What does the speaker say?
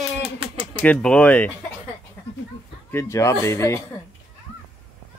Good boy. Good job, baby.